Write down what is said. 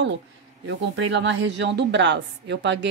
Eu comprei lá na região do Brás. Eu paguei